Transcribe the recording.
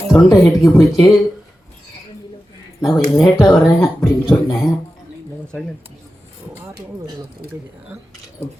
தொண்டை கட்டிக்கு போச்சு, நான் கொஞ்சம் லேட்டாக வரேன் அப்படின்னு சொன்னேன்.